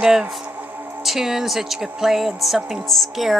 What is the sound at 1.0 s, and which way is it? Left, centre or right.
A woman's voice, centre.